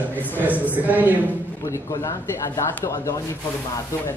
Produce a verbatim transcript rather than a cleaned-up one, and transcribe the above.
Экспресс-высыханием. Tipo di collante adatto ad ogni formato e.